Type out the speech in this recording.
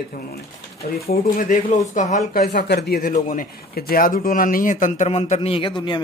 थे उन्होंने। और ये फोटो में देख लो उसका हाल कैसा कर दिए थे लोगों ने कि जादू टोना नहीं है, तंत्र मंत्र नहीं है क्या दुनिया में।